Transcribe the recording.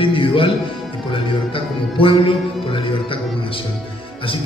Individual y por la libertad como pueblo, por la libertad como nación. Así.